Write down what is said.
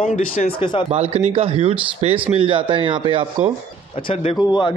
Long distance के साथ balcony का ह्यूज स्पेस मिल जाता है यहाँ पे आपको। अच्छा देखो वो आगे।